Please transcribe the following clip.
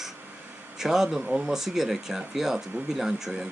Kağıdın olması gereken fiyatı bu bilançoya